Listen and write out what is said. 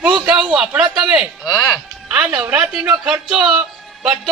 હું કહું, આપણે તમે હા. આ નવરાત્રી નો ખર્ચો બધો.